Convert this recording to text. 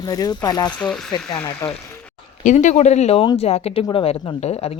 ഒരു പലാസോ സെറ്റാണ് കേട്ടോ. ഇതിന്റെ കൂടെ ഒരു ലോങ് ജാക്കറ്റും കൂടെ വരുന്നുണ്ട്. അത്.